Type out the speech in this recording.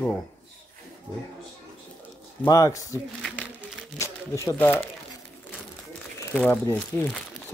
Max, deixa eu abrir aqui.